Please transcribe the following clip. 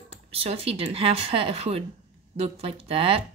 So if he didn't have that, it would look like that.